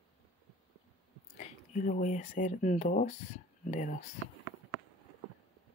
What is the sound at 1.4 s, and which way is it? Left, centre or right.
Speech, left.